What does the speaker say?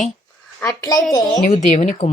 అట్లయితే నీవు దేవుని.